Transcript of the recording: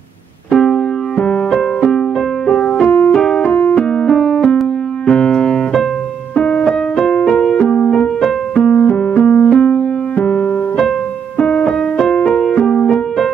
(no speech)